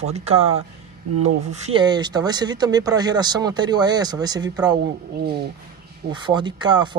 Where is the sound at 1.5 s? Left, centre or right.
Right.